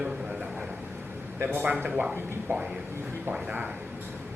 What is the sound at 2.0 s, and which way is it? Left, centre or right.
Speech, centre.